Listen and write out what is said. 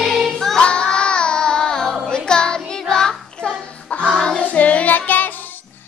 Oh, ik kan niet wachten. Alles naar kerst.